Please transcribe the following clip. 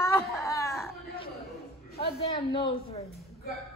Her damn nose ring.